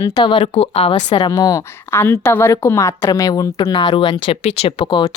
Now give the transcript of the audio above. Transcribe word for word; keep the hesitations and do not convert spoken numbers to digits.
ఎంతవరకు అవసరమో అంతవరకు మాత్రమే ఉంటున్నారు అని చెప్పి చెప్పుకోవచ్చు.